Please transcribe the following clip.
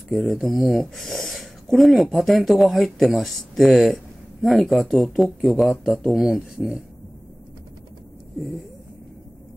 けれども、これにもパテントが入ってまして、何かと特許があったと思うんですね。